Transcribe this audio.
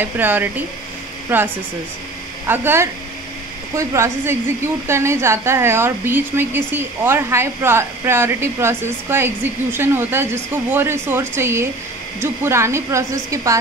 Priority processes. अगर कोई process execute करने जाता है और बीच में किसी और high priority process का एग्जीक्यूशन होता है जिसको वो रिसोर्स चाहिए जो पुरानी प्रोसेस के पास।